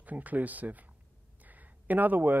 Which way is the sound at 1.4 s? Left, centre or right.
Right.